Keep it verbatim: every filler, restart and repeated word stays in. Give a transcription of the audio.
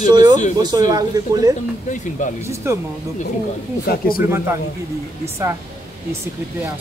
Boso yo arrivé collé. Justement, donc pour, pour faire complémentarité de, de ça et secrétaire.